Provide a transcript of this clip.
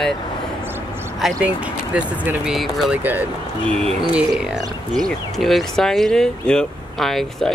I think this is going to be really good. Yeah. Yeah. Yeah. You excited? Yep. I excited.